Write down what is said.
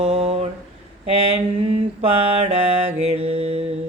N പടകിൽ.